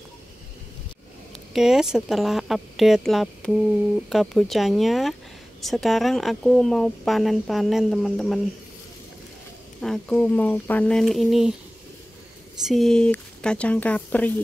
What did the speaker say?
Oke, setelah update labu kabocanya, sekarang aku mau panen-panen teman-teman. Aku mau panen ini si kacang kapri.